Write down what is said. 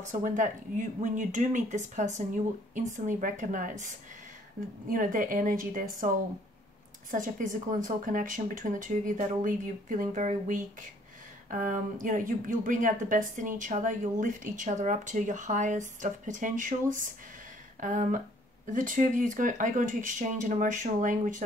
So when you do meet this person, you will instantly recognize, you know, their energy, their soul. Such a physical and soul connection between the two of you that'll leave you feeling very weak. You know, you'll bring out the best in each other. You'll lift each other up to your highest of potentials. The two of you are going to exchange an emotional language.